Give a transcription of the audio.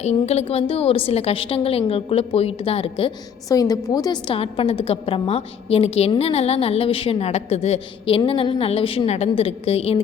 எங்களுக்கு வந்து ஒரு சில கஷ்டங்கள் எங்களுக்குள்ளே போயிட்டு தான் இருக்குது. ஸோ இந்த பூஜை ஸ்டார்ட் பண்ணதுக்கப்புறமா எனக்கு என்னென்னலாம் நல்ல விஷயம் நடக்குது, என்னென்னலாம் நல்ல விஷயம் நடந்திருக்கு, எனக்கு.